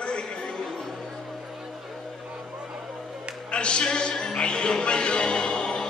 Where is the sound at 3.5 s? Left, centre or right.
Left.